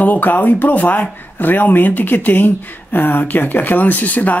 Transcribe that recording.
Local e provar realmente que tem aquela necessidade.